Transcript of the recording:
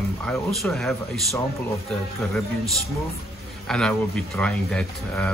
I also have a sample of the Caribbean Smooth, and I will be trying that.